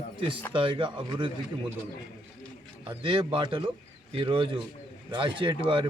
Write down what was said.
పూర్తి స్థాయిగా అభివృద్ధికి ముందున్నాం. అదే బాటలో ఈరోజు రాచేటివారి.